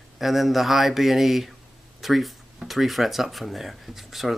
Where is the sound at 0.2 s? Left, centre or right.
Centre.